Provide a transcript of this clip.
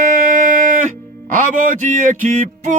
아버지의 기쁨.